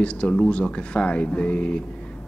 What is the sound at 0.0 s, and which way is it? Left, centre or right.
Speech, left.